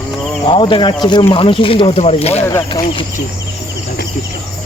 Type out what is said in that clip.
পাও দেখা যাচ্ছে, দেখো মানুষও কিন্তু হতে পারে কিন্তু। কেমন করছে।